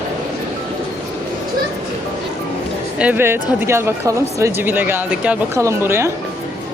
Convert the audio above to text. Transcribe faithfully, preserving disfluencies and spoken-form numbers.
Evet, hadi gel bakalım. Sıra Civil'e geldik. Gel bakalım buraya.